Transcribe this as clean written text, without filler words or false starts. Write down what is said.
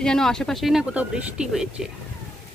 যেন আশেপাশেই না কোথাও বৃষ্টি হয়েছে।